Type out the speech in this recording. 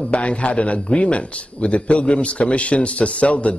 Bank had an agreement with the Pilgrims Commissions to sell the